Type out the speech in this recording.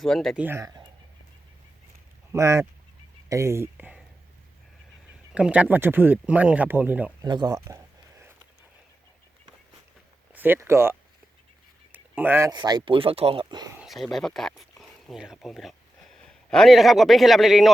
สวนแต่ที่หา มา ไอ้ กำจัดวัชพืชมันครับผมพี่น้องแล้วก็ เสร็จก็ มาใส่ปุ๋ยฟักทองครับใส่ใบผักกาด นี่แหละครับผมพี่น้อง เอานี่นะครับก็เป็นเคล็ดลับเล็กๆน้อย